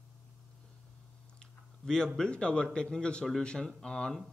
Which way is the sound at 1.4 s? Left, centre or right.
Centre.